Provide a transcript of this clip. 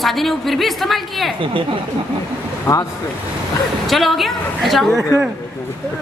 शादी ने वो फिर भी इस्तेमाल किया है। हाँ। चलो हो गया, जाओ।